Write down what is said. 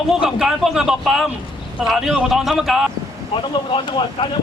ผู้กำกับการป้องกันปราบปรามสถานีตำรวจภูธรธรรมกาขอตำรวจภูธรจังหวัดกาญจน